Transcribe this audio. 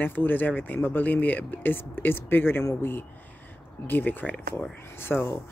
That food is everything, but believe me, it's bigger than what we give it credit for. So.